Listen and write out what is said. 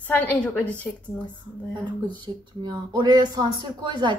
Sen en çok acı çektin aslında yani. Ben çok acı çektim ya. Oraya sansür koy zaten.